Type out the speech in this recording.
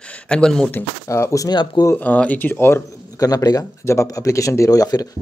And one more thing, उसमें आपको एक चीज़ और करना पड़ेगा जब आप एप्लीकेशन दे रहे हो या फिर।